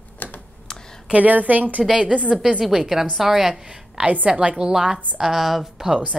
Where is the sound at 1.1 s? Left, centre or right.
Right.